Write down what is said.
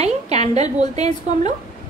Candle बोलते हैं इसको हम लोग।